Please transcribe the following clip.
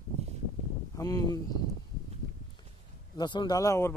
हम लहसुन डाला और।